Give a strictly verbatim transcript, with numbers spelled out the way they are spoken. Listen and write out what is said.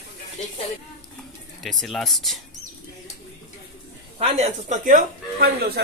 এটা হচ্ছে লাস্ট। পানি আনছিস না কেউ? পানি।